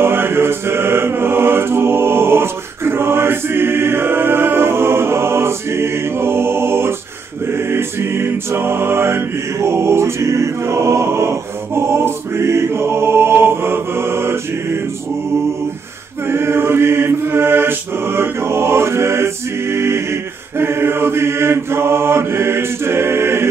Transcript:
Highest heaven adored, Christ the everlasting Lord. Late in time, behold him come, offspring of a virgin's womb. Veiled in flesh the Godhead see, hail the incarnate Deity.